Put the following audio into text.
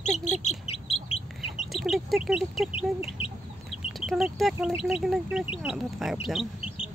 អត់ទៅចឹង។